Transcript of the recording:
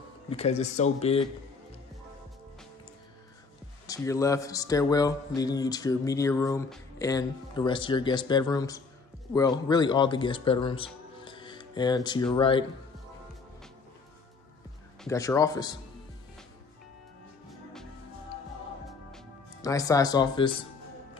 because it's so big. To your left, stairwell leading you to your media room and the rest of your guest bedrooms. Well, really all the guest bedrooms. And to your right, you got your office. Nice size office.